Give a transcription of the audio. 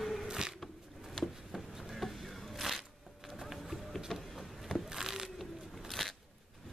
There you go.